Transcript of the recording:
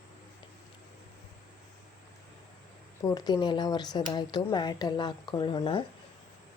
ಪೂರ್ತಿ ನೆಲ ಒರೆಸೋದಾಯಿತು, ಮ್ಯಾಟೆಲ್ಲ ಹಾಕ್ಕೊಳ್ಳೋಣ.